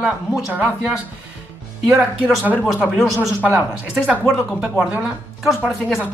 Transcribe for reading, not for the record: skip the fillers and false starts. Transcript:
Muchas gracias. Y ahora quiero saber vuestra opinión sobre sus palabras. ¿Estáis de acuerdo con Pep Guardiola? ¿Qué os parecen estas